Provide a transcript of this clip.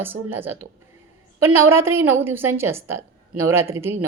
सोडला जातो. पण नवरात्र ही 9 दिवसांचे असतात. नवरात्रीतील.